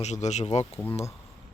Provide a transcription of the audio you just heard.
Може, даже вакуумна.